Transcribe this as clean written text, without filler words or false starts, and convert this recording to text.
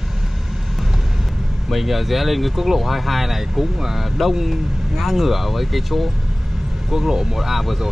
Mình rẽ lên cái quốc lộ 22 này cũng đông ngang ngửa với cái chỗ quốc lộ 1A vừa rồi.